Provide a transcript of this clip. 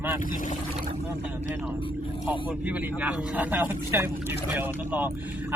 มากขึ้นเพิ่มเติมแน่นอน ขอบคุณพี่ปริญญามากที่ให้ผมยืมเรียวทดลอง